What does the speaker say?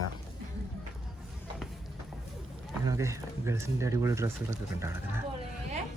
Okay, ഗേൾസിന്റെ അടിപൊളി ഡ്രസ്സുകളൊക്കെ കണ്ടു നടക്കുന്നത്.